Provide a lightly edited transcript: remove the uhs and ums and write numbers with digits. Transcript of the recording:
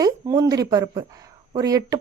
முந்திரி பருப்பு ஒரு 8.